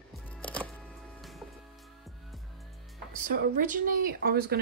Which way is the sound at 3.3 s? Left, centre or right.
Right.